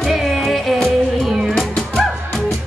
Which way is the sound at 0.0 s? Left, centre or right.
Centre.